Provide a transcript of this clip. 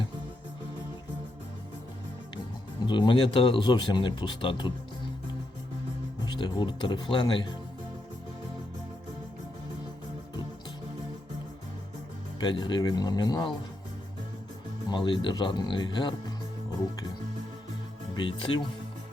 Монета зовсім не пуста тут. Бачите, гурт рифлений. Тут 5 гривень номінал. Малий державний герб, руки бійців.